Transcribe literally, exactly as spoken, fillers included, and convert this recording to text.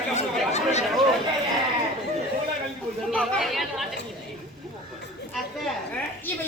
அத்தை, இவ.